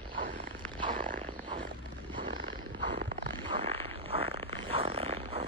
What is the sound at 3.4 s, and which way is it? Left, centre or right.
Zipper, right.